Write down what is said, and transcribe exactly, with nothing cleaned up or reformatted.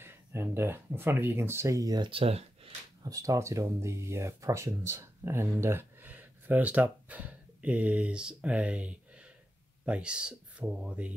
And uh, in front of you, you can see that uh, I've started on the uh, Prussians, and uh, first up is a base for the